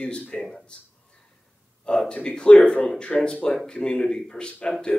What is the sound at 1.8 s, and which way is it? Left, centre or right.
Speech, centre.